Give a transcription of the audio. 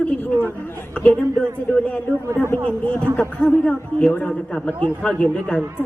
เป็นห่วง เดี๋ยวดำดวนจะดูแลลูกของเราเป็นอย่างดีทำกับข้าวไว้รอพี่ เดี๋ยวเราจะกลับมากินข้าวเย็นด้วยกัน